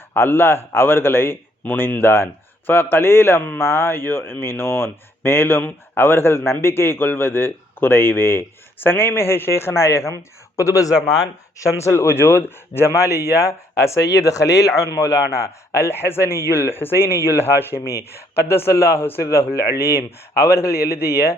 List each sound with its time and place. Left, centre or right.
0.1 s speech: left